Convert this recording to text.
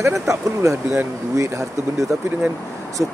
Kadang-kadang tak perlulah dengan duit, harta benda, tapi dengan